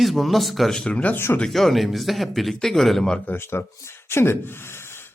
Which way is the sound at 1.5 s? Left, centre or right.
Centre.